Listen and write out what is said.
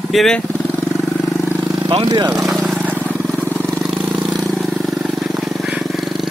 Piye, Be? Wong ndi aku?